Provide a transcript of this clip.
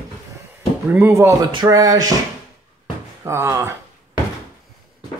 Remove all the trash.